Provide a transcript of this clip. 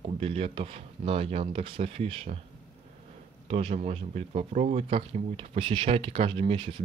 Билетов на Яндекс Афиша. Тоже можно будет попробовать как-нибудь. Посещайте каждый месяц.